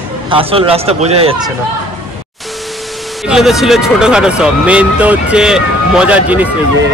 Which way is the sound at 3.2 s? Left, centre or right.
Centre.